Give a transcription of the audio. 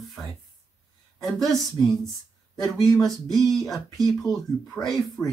Faith. And this means that we must be a people who pray for